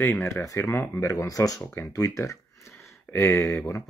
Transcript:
Y me reafirmo, vergonzoso que en Twitter, bueno,